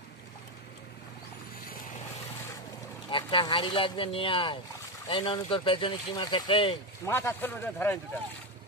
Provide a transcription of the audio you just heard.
একটা হাঁড়ি লাগবে, নিয়ে আয়। এই ননু, তোর পেছনে কি মাছ আছে? মাছ আসলে ধরেন দুটা।